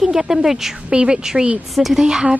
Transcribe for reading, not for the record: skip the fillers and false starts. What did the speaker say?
Can get them their favorite treats. Do they have